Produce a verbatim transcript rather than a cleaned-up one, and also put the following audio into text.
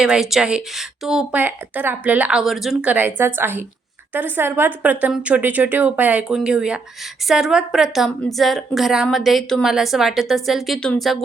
ठेवायचे आहे. तो उपाय तर आपल्याला आवर्जून करायचाच आहे. तर सर्वात प्रथम छोटे छोटे उपाय ऐकून घेऊया. सर्वात प्रथम जर घरामध्ये तुम्हाला असं वाटत असेल की तुमचा.